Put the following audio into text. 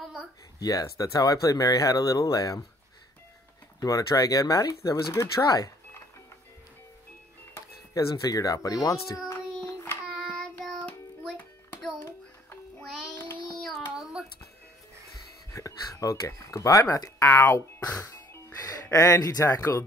Yes, that's how I play Mary Had a Little Lamb. You want to try again, Maddie? That was a good try. He hasn't figured out, but he wants to. Mary had a little lamb. Okay, goodbye, Matthew. Ow! And he tackled.